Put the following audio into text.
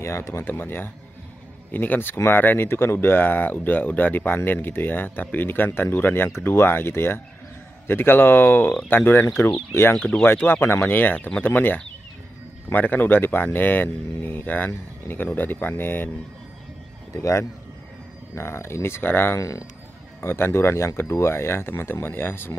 Ya teman-teman ya. Ini kan kemarin itu kan udah dipanen gitu ya. Tapi ini kan tanduran yang kedua gitu ya. Jadi kalau tanduran yang kedua itu apa namanya ya teman-teman ya? Kemarin kan udah dipanen ini kan. Ini kan udah dipanen gitu kan. Nah, ini sekarang tanduran yang kedua ya teman-teman ya.